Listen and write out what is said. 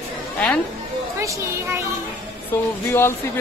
And Khushi, hi. So we all see.